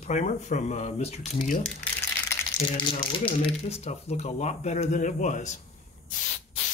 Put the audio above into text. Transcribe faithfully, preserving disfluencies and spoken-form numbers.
Primer from uh, Mister Tamiya, and uh, we're gonna make this stuff look a lot better than it was.